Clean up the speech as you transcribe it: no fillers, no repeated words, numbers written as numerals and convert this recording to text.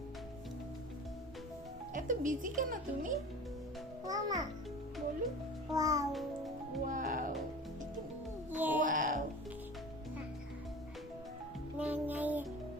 এত বিজি কেন তুমি? মামা। বলো। Wow. Wow. Wow.